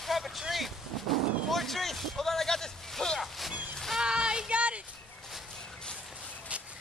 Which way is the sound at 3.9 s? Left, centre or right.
Right.